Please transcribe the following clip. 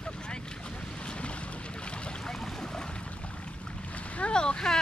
ฮัลโหลค่ะ